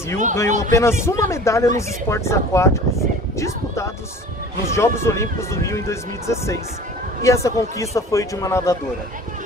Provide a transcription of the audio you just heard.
Ganhou apenas uma medalha nos esportes aquáticos disputados nos Jogos Olímpicos do Rio em 2016. E essa conquista foi de uma nadadora.